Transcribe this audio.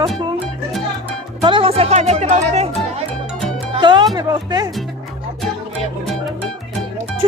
Tome, concejal, este para usted. Tome para usted.